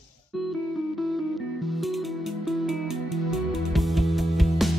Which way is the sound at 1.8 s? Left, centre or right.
Centre.